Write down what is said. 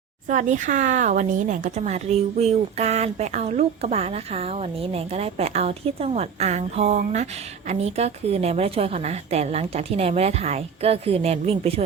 สวัสดีค่ะ วันนี้แนนก็จะมารีวิวการไปเอาลูกกระบะนะคะ วันนี้แนนก็ได้ไปเอาที่จังหวัดอ่างทองนะ อันนี้ก็คือแนนไม่ได้ช่วยเขานะ แต่หลังจากที่แนนไม่ได้ถ่าย ก็คือแนนวิ่งไปช่วย